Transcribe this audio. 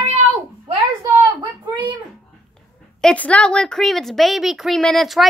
Mario, where's the whipped cream? It's not whipped cream, it's baby cream, and it's right.